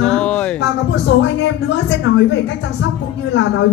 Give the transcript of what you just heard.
Rồi. Và có một số anh em nữa sẽ nói về cách chăm sóc cũng như là nói.